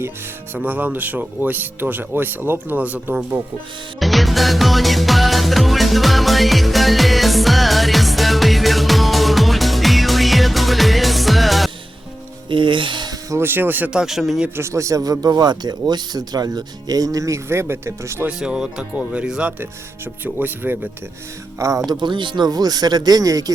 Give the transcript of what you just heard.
Саме головне, що ось теж ось лопнула з одного боку. Не догонит патруль два моих колеса. Резко выверну руль и уеду в леса. І вийшло так, що мені прийшлося вибивати ось центральну. Я її не міг вибити, прийшлося отако вирізати, щоб цю ось вибити. А дополнительно в середині якісь.